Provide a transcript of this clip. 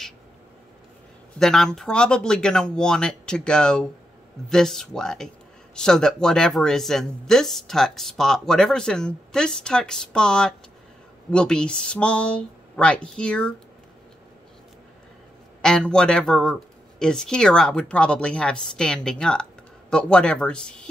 Then I'm probably going to want it to go this way so that whatever is in this tuck spot, whatever's in this tuck spot will be small right here, and whatever is here I would probably have standing up. But whatever's